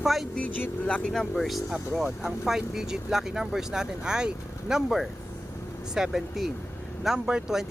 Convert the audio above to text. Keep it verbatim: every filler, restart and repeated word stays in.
Five-digit lucky numbers abroad. Ang five-digit lucky numbers natin ay number seventeen, number twenty.